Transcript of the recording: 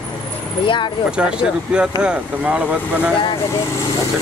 भैया 50 रुपया था तो माड़ भात बनाया। अच्छा।